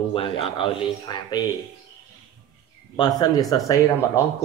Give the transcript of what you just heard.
បាទ វាអត់ឲ្យលេងខ្លាទេ។ បើសិនជាសរសេរតែម្ដង។